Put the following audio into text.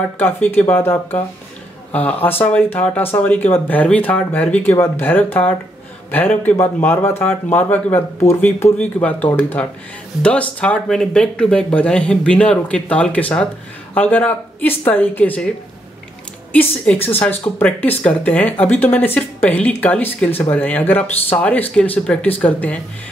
काफ़ी के बाद आपका आसावरी थाट, आसावरी के बाद भैरवी थाट, भैरवी के बाद भैरव थाट, भैरव के बाद मारवा थाट, मारवा के बाद पूर्वी, पूर्वी के बाद तोड़ी थाट। 10 थाट मैंने back to back बजाए हैं बिना रुके ताल के साथ। अगर आप इस तरीके से इस एक्सरसाइज को प्रैक्टिस करते हैं, अभी तो मैंने सिर्फ पहली काली स्केल से बजाई है, अगर आप सारे स्केल से प्रैक्टिस करते हैं।